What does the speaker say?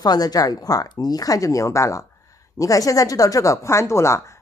放在这儿一块儿，你一看就明白了。你看现在知道这个宽度了。